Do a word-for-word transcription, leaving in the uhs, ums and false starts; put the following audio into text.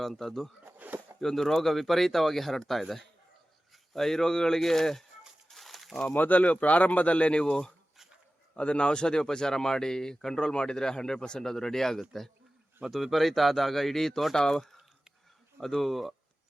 ಅಂಥದ್ದು. ಈ ಒಂದು ರೋಗ ವಿಪರೀತವಾಗಿ ಹರಡ್ತಾ ಇದೆ. ಆ, ಈ ರೋಗಗಳಿಗೆ ಆ, ಮೊದಲು ಪ್ರಾರಂಭದಲ್ಲೇ ನೀವು ಅದನ್ನು ಔಷಧಿ ಉಪಚಾರ ಮಾಡಿ ಕಂಟ್ರೋಲ್ ಮಾಡಿದರೆ ಹಂಡ್ರೆಡ್ ಪರ್ಸೆಂಟ್ ಅದು ರೆಡಿ ಆಗುತ್ತೆ. ಮತ್ತು ವಿಪರೀತ ಆದಾಗ ಇಡೀ ತೋಟ ಅದು.